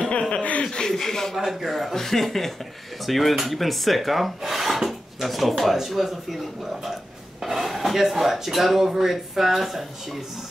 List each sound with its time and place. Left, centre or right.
0.0 s chuckle: left
0.7 s a sound: centre
1.3 s speech: centre